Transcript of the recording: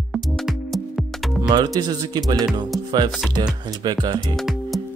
Maruti Suzuki Baleno 5 seater hatchback car है।